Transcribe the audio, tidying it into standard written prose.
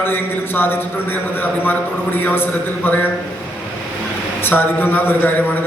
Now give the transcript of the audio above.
എങ്കിലും സാധിച്ചിട്ടുണ്ട് എന്നത് അഭിമാനത്തോടു കൂടി ഈ അവസരത്തിൽ പറയാൻ സാധിക്കുന്ന ഒരു കാര്യമാണ്.